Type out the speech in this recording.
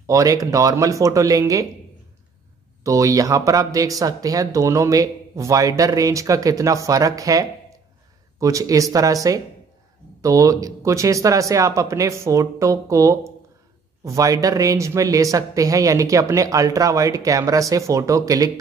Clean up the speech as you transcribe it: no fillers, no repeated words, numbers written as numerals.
और एक normal photo लेंगे। तो यहाँ पर आप देख सकते हैं दोनों में वाइडर रेंज का कितना फ़र्क है, कुछ इस तरह से। तो कुछ इस तरह से आप अपने फ़ोटो को वाइडर रेंज में ले सकते हैं, यानी कि अपने ultra wide camera से फ़ोटो क्लिक।